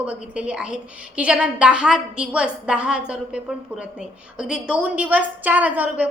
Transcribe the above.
बघितलेली आहेत की ज्यांना 10 दिवस 10,000 रुपये पण पुरत नाही, अगदी 2 दिवस 4,000 रुपये.